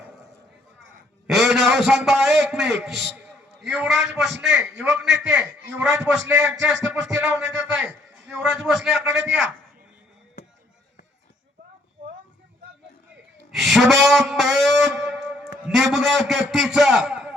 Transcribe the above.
हे नाव सांग बा, एक मिनिट. युवराज भोसले, युवक नेते युवराज भोसले यांच्या हस्ते कुस्ती लावण्यात येत आहे. युवराज भोसले आकडेत या. शुभम भोग निमगाव केतकीचा.